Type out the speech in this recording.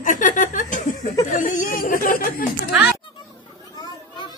Bullying.